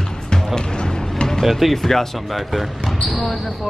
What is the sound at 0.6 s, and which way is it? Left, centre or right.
Music, centre.